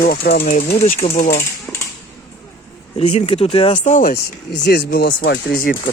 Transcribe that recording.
Охранная будочка была. Резинка тут и осталась. Здесь был асфальт, резинка.